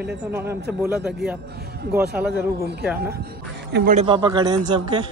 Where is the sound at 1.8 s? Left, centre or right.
Right.